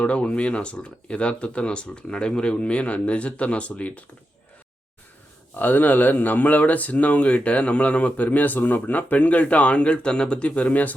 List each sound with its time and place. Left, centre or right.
0.0 s speech: left
5.5 s speech: left